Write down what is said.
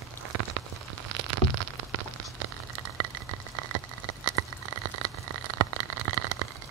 (no speech)